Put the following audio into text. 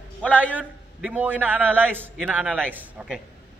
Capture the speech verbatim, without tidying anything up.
Wala yun. Di mo ina-analyze. Ina-analyze. Okay.